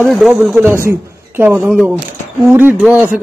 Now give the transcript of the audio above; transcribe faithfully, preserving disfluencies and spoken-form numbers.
Draw बिल्कुल ऐसी, क्या बताऊँ, देखो पूरी ड्रॉ ऐसे।